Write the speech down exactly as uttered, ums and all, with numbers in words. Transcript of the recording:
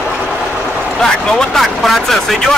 Так, ну вот так процесс идет.